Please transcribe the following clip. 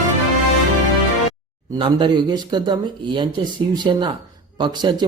नामदार योगेश कदम यांच्या शिवसेना पक्षाचे.